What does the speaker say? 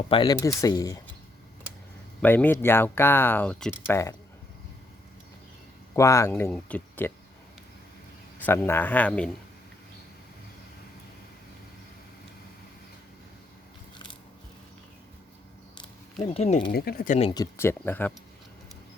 ไปเล่มที่ 4 ใบมีดยาว 9.8 กว้าง 1.7 สันหนา 5 มิล เล่มที่ 1 นี่ก็น่าจะ 1.7 นะครับ